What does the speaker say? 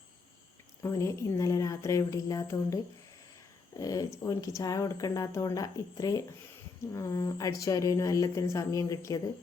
ഓന് ഇന്നലെ രാത്രി ഇവിടെ ഇല്ലാത്തതുകൊണ്ട്, ഓനിക്ക് ചായ കൊടുക്കണ്ടാത്തതുകൊണ്ടാണ് ഇത്രയും അടിച്ചു വാരാനും എല്ലാത്തിനും സമയം കിട്ടിയത്.